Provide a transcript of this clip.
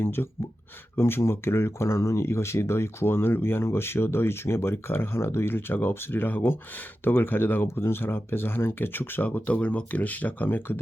음식 먹기를 권하노니 이것이 너희 구원을 위하는 것이요 너희 중에 머리카락 하나도 잃을 자가 없으리라 하고 떡을 가져다가 모든 사람 앞에서 하나님께 축사하고 떡을 먹기를 시작하며.